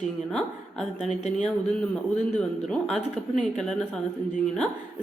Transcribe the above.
அது தனித்தனியாக உதிர்ந்து உதிர்ந்து வந்துடும். அதுக்கப்புறம் நீங்கள் கிளறின சாதம் செஞ்சீங்கன்னா.